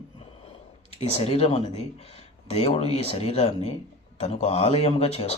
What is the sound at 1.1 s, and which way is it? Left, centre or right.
Speech, left.